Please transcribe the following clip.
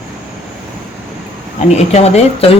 आणि याच्यामध्ये चवी.